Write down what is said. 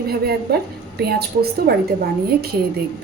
এইভাবে একবার পেঁয়াজ পোস্ত বাড়িতে বানিয়ে খেয়ে দেখবে।